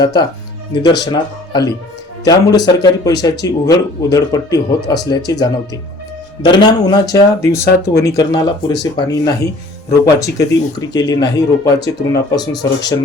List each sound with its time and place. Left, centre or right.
0.0 s speech: centre